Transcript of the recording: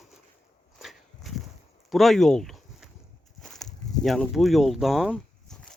Bura yoldur. Yəni bu yoldan.